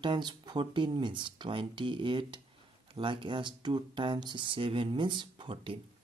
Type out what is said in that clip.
Times 14 means 28, like as 2 times 7 means 14.